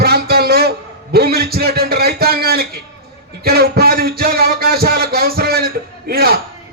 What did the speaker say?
ప్రాంతంలో భూములు ఇచ్చినటువంటి రైతాంగానికి ఇక్కడ ఉపాధి ఉద్యోగ అవకాశాలకు అవసరమైన.